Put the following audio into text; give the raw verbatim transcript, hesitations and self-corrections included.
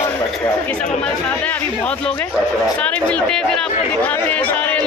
ये सब हमारे साथ है। अभी बहुत लोग हैं, सारे मिलते हैं, फिर आपको दिखाते हैं सारे।